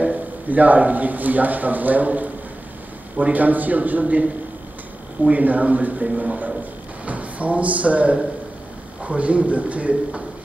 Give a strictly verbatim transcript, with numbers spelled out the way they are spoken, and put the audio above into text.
Larg diku jashtë atdheut, por i kam sjellë çdo ditë ujin e ëmbël prej mëmëdheut. Thonë se kur linde ti.